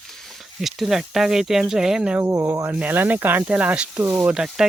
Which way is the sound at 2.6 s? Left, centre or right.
Right.